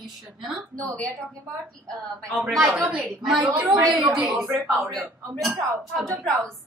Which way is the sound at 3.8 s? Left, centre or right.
Right.